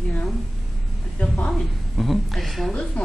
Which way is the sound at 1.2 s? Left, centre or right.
Left.